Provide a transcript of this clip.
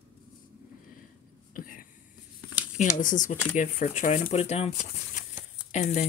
Okay. You know, this is what you get for trying to put it down. And then